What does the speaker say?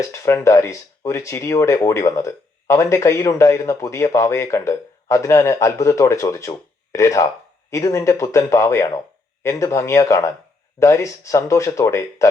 Best friend Daris ഒരു ചിരിയോടെ ഓടി വന്നത്. അവന്റെ കയ്യിലുണ്ടായിരുന്ന പുതിയ പാവയെ കണ്ട് അദ്നാന് അത്ഭുതത്തോടെ ചോദിച്ചു, രഥ, ഇത് നിന്റെ പുത്തൻ പാവയാണോ? എന്ത് ഭംഗിയാ കാണാൻ. ദാരിസ് സന്തോഷത്തോടെ തല.